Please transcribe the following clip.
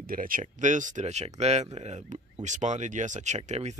Did I check this? Did I check that? Responded, yes, I checked everything.